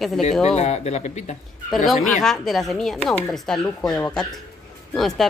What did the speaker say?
Que se le quedó. De la pepita. Perdón, ajá, de la semilla. No, hombre, está lujo de aguacate. No, está.